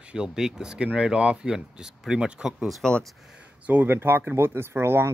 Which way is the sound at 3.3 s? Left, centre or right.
Right.